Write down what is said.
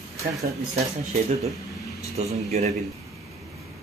Sen istersen şeyde dur. Çitoz'un görebil.